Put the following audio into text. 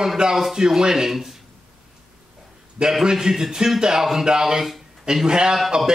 $400 to your winnings. That brings you to $2,000, and you have a